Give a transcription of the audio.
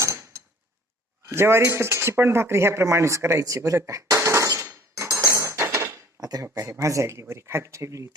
ज्वारीची पण भाकरी ह्याप्रमाणेच करायची बरं का. आता हो काय भाजायली वरी खाट ठेवली.